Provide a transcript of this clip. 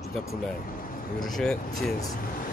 Juda qulay. Yurishi tez.